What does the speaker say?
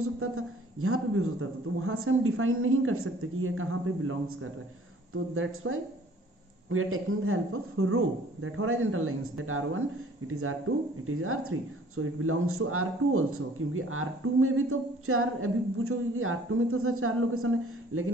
सकता था, यहाँ पे भी हो सकता था, तो वहाँ से हम डिफाइन नहीं कर सकते कि ये कहाँ पे बिलोंग्स कर रहा है। तो that's why we are taking the help of row, that horizontal lines, that R1, it is R2, it is R3, so it belongs to R2 also, क्योंकि R2 में भी तो चार, अभी पूछोगे कि R2 में तो सर चार लोकेशन है, लेकिन।